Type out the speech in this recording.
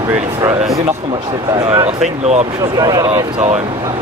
Really threatened. They didn't offer much, did they? No, I think Luaba should have come off at half time.